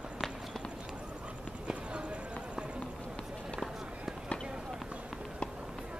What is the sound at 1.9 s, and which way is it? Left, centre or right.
Clip-clop, right.